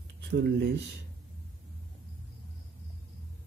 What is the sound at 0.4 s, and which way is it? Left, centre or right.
Speech, right.